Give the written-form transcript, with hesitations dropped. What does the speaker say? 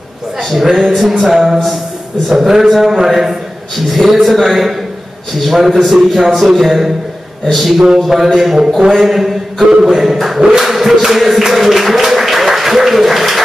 She ran 2 times. It's her third time running. She's here tonight. She's running for city council again. And she goes by the name of Gwen Goodwin. Gwen, put your hands together with Gwen Goodwin.